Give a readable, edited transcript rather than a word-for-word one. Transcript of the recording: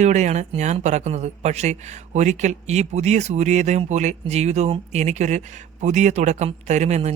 യോടെയാണ് ഞാൻ പറക്കുന്നത്. പക്ഷേ ഒരിക്കൽ ഈ പുതിയ സൂര്യോദയം പോലെ ജീവിതവും എനിക്കൊരു പുതിയ തുടക്കം തരുമെന്ന്.